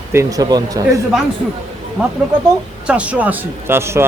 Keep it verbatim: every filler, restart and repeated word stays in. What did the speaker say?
তিনশো পঞ্চাশ। এই যে বাংসুর মাত্র কত? চারশো আশি। চারশো।